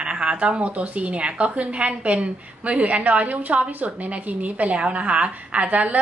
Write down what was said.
นะคะ เจ้า Moto Z เนี่ยก็ขึ้นแท่นเป็นมือถือ Android ที่อุ้มชอบที่สุดในนาทีนี้ไปแล้วนะคะ อาจจะเริ่ม